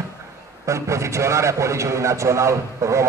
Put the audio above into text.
în poziționarea Colegiului Național Român.